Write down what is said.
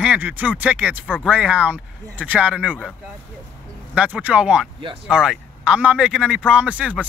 Hand you 2 tickets for Greyhound to Chattanooga. Oh, God, yes, please. That's what you all want? Yes. All right. I'm not making any promises, but